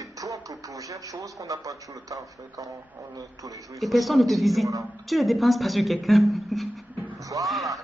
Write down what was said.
Propres projets, chose qu'on n'a pas tout le temps à faire quand on est tous les jours. Et personne ne te visite. Tu ne dépenses pas sur quelqu'un. Voilà.